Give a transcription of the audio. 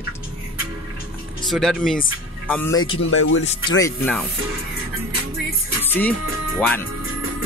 So that means I'm making my wheel straight now. You see? One.